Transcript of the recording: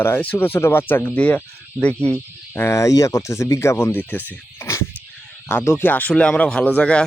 ছোটো ছোটো বাচ্চা দিয়ে দেখি ইয়া করতেছে, বিজ্ঞাপন দিতেছে। আদৌ কি আসলে আমরা ভালো জায়গায়?